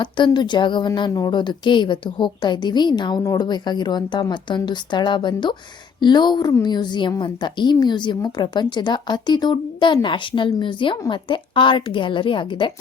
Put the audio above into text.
ಮತ್ತೊಂದು ಜಾಗವನ್ನು ನೋಡೋದಕ್ಕೆ ಇವತ್ತು ಹೋಗ್ತಾ ಇದ್ದೀವಿ. ನಾವು ನೋಡಬೇಕಾಗಿರುವಂಥ ಮತ್ತೊಂದು ಸ್ಥಳ ಬಂದು ಲೂವ್ರ್ ಮ್ಯೂಸಿಯಂ ಅಂತ. ಈ ಮ್ಯೂಸಿಯಮ್ಮು ಪ್ರಪಂಚದ ಅತಿ ದೊಡ್ಡ ನ್ಯಾಷನಲ್ ಮ್ಯೂಸಿಯಂ ಮತ್ತು ಆರ್ಟ್ ಗ್ಯಾಲರಿ ಆಗಿದೆ.